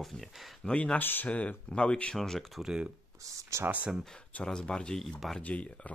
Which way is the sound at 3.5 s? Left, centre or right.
Right.